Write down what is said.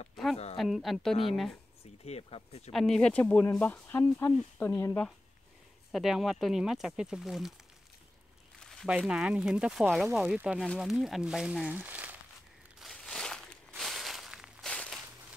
ทั้งอันตัวนี้ไหม ศรีเทพครับ เพชรบูรณ์ อันนี้เพชรบูรณ์แม่นบ่ พันธุ์ตัวนี้เห็นบ่ แสดงว่าตัวนี้มาจากเพชรบูรณ์ ใบหนานี่เห็นแต่พ่อลาวเว้าอยู่ตอนนั้นว่ามีอันใบหนา